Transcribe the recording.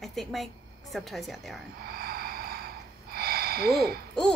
I think my subtitles, yeah, they are on. Ooh, ooh.